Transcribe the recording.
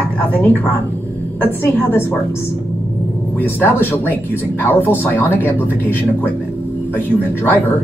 Of the Necron. Let's see how this works. We establish a link using powerful psionic amplification equipment. A human driver